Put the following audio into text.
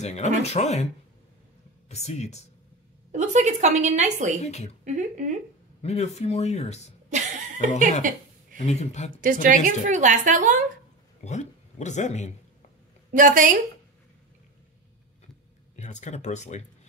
And I've been trying the seeds. It looks like it's coming in nicely. Thank you. Maybe a few more years, and I'll have it. And you can pet. Does dragon fruit last that long? What? What does that mean? Nothing. Yeah, it's kind of bristly.